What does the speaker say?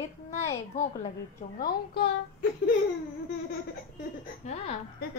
नहीं भूख लगी चुंगाऊ का। हाँ।